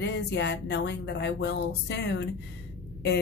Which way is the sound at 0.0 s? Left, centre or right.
Left.